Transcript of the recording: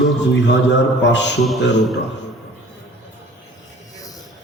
2513টা।